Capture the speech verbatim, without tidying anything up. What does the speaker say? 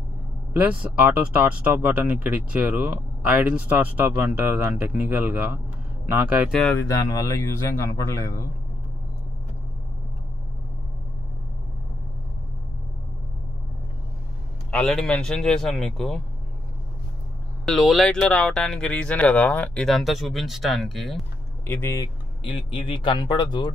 Plus auto start stop button ఇక్కడ ఇచ్చారు. Idle start stop అంటారు దాన్ని టెక్నికల్గా. నాకైతే అది దానివల్ల యూజ్ ఏం కనపడలేదు. ఆల్రెడీ మెన్షన్ చేశాను మీకు. లో లైట్లో రావటానికి రీజన్ కదా ఇదంతా చూపించడానికి. ఇది ఇది కనపడదు.